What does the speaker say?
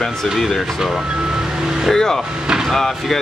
Expensive either, so there you go. If you guys